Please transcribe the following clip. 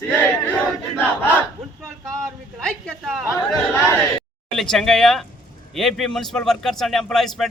Municipal కార్మికుల ఐక్యత. Chengaiah, AP Municipal Workers and Employees.